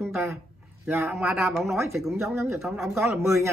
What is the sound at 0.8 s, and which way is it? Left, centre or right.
Speech, centre.